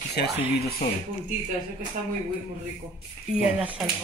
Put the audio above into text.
Se ha subido solo. Puntita, eso que está muy, muy, muy rico. Y a la.